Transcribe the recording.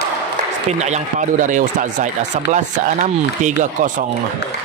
Spin yang padu dari Ustaz Zaid. 11-6, 3-0.